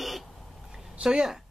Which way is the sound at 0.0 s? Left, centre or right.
Centre.